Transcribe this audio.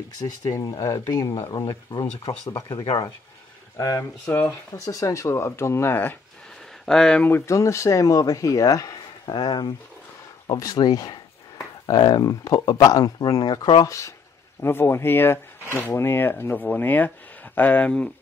Existing beam that runs across the back of the garage. So that's essentially what I've done there. We've done the same over here. Obviously, put a batten running across, another one here, another one here, another one here.